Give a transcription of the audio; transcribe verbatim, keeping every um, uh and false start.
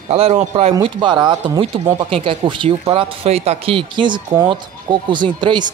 Galera, é uma praia muito barata, muito bom para quem quer curtir. O prato feito aqui, quinze conto, cocozinho três.